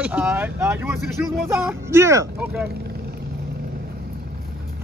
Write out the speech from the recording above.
All right, you want to see the shoes one more time? Yeah. Okay.